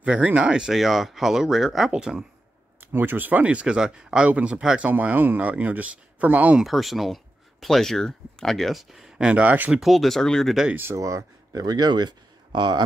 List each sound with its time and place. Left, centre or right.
0.0 s speech: centre
2.8 s speech: right
6.6 s speech: centre
9.7 s speech: centre
10.8 s speech: right